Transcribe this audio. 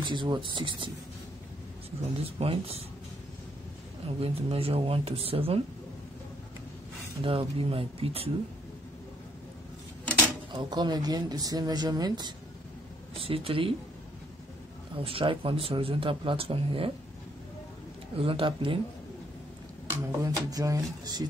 Which is what, 60. So from this point, I'm going to measure 1 to 7. That will be my P2. I'll come again, the same measurement, C3. I'll strike on this horizontal platform here, horizontal plane, and I'm going to join C.